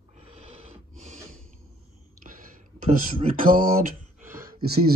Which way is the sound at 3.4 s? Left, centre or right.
Right.